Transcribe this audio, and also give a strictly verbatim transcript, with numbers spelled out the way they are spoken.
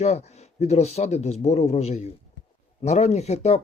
Від розсади до збору врожаю. На ранніх етапах.